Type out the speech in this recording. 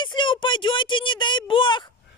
Если упадете, не дай бог.